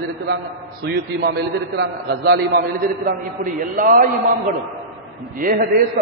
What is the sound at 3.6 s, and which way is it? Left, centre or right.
Speech, right.